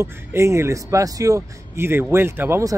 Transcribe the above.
En el espacio y de vuelta. Vamos a